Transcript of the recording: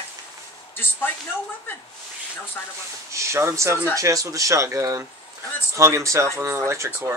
Despite no weapon. No sign of weapon. Shot himself in the chest with a shotgun. Hung himself with an electric cord.